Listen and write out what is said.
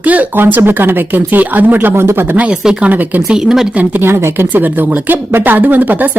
கான்ஸ்டபிளுக்கான vacancy, அது மட்டும் இல்லாம வந்து பார்த்தோம்னா எஸ்ஐக்கான வேகன்சி, இந்த மாதிரி தனித்தனியான வேகன்சி வருது உங்களுக்கு. பட் அது வந்து பார்த்தா.